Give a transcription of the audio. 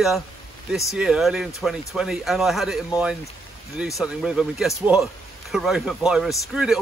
This year, earlier in 2020, and I had it in mind to do something with them, and guess what? Coronavirus screwed it.